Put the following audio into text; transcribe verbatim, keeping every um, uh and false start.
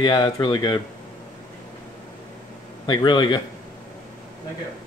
Yeah, that's really good. Like, really good. Thank you.